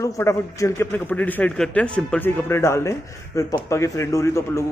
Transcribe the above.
लोग फटाफट चल के अपने कपड़े डिसाइड करते हैं, सिंपल से ही कपड़े डाल लें। फिर पप्पा के फ्रेंड हो रही तो अपन लोगों।